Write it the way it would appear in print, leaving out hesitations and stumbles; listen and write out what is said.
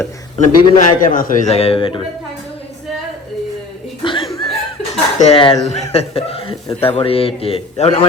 মানে বিভিন্ন আইটেম আছে ওই জায়গায়। তেল, তারপরে এই। আমার।